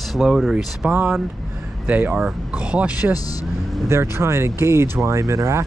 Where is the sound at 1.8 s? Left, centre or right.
Right.